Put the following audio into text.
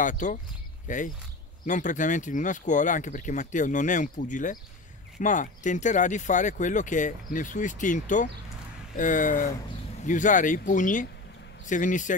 Ok? Non prettamente in una scuola, anche perché Matteo non è un pugile, ma tenterà di fare quello che è nel suo istinto, di usare i pugni se venisse.